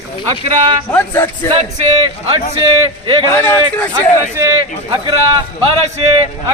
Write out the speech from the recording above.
11, 700, 800, 1001, 1100, 11, 1200.